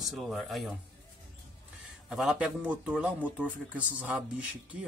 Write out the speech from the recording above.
Celular, aí ó. Aí vai lá, pega o motor lá, o motor fica com esses rabichos aqui,